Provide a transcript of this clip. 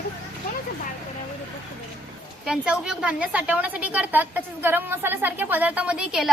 त्यांचा उपयोग धान्य साठवण्यासाठी करतात, तसेच गरम मसाल्यासारख्या पदार्थामध्ये केला.